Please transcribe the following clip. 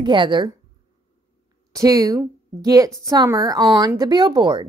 Together to get Summer on the billboard.